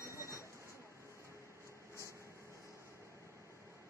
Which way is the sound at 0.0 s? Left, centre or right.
Right.